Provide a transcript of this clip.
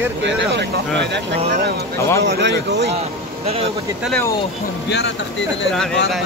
عوام دغه یو پکې تللی و، بیا را تښتېدلی.